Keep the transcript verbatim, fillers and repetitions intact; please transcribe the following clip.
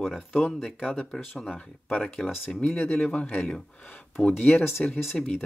Corazón de cada personaje para que la semilla del Evangelio pudiera ser recibida.